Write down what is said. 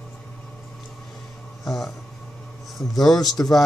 Those